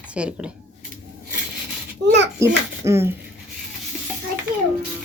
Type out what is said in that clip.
சரி கொடு. ம்.